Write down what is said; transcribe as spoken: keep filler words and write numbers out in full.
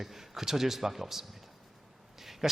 그쳐질 수밖에 없습니다. 그러니까.